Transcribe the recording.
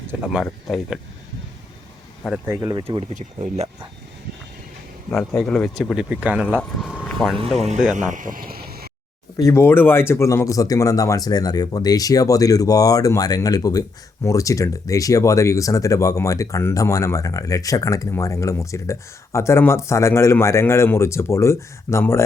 ചില മരത്തൈകൾ വെച്ച് പിടിപ്പിച്ചിട്ടില്ല. മരത്തൈകൾ വെച്ച് പിടിപ്പിക്കാനുള്ള ഫണ്ട് ഉണ്ട് എന്നർത്ഥം. അപ്പോൾ ഈ ബോർഡ് വായിച്ചപ്പോൾ നമുക്ക് സത്യം പറഞ്ഞാൽ എന്താ മനസ്സിലായെന്നറിയോ? ഇപ്പോൾ ദേശീയപാതയിൽ ഒരുപാട് മരങ്ങൾ ഇപ്പോൾ മുറിച്ചിട്ടുണ്ട്. ദേശീയപാത വികസനത്തിന്റെ ഭാഗമായിട്ട് കണ്ടമാനം മരങ്ങൾ, ലക്ഷക്കണക്കിന് മരങ്ങൾ മുറിച്ചിട്ടുണ്ട്. അത്തരം സ്ഥലങ്ങളിൽ മരങ്ങൾ മുറിച്ചപ്പോൾ നമ്മുടെ